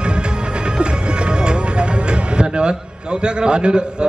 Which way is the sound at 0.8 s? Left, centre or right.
Right.